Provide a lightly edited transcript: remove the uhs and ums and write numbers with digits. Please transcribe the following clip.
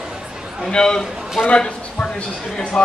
I know one of my business partners is giving a talk.